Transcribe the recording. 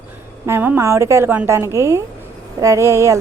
మేము మామిడికాయలు కొనడానికి రెడీ అయ్యి.